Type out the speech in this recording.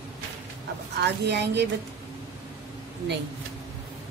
अब आगे आएंगे नहीं।